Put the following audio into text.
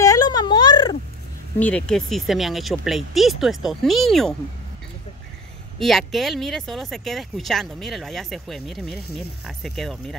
Hello, mamor. Mire que sí se me han hecho pleitisto estos niños. Y aquel, mire, solo se queda escuchando. Mírelo, allá se fue. Mire, mire, mire. Ahí se quedó, mira.